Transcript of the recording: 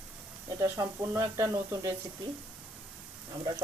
এটা সম্পূর্ণ একটা নতুন রেসিপি। আমরা।